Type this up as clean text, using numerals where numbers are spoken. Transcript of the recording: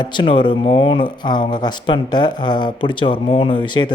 நச்சுன்னு ஒரு 3 அவங்க ஹஸ்பண்ட்டை பிடிச்ச ஒரு 3 விஷயத்தை.